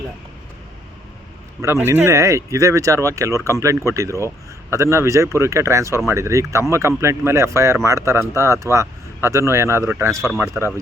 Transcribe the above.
Madam, ನಿನ್ನೆ ಇದೇ ವಿಚಾರವಾಗಿ ಕೆಲವರು ಕಂಪ್ಲೇಂಟ್ ಕೊಟ್ಟಿದ್ರು. ಅದನ್ನು ವಿಜಯಪುರಕ್ಕೆ ಟ್ರಾನ್ಸ್ಫರ್ ಮಾಡಿದ್ರು. ಈಗ ತಮ್ಮ ಕಂಪ್ಲೇಂಟ್ ಮೇಲೆ FIR ಮಾಡ್ತಾರಂತ ಅಥವಾ ಅದನ್ನು ಏನಾದರೂ ಟ್ರಾನ್ಸ್ಫರ್ ಮಾಡ್ತಾರಾ?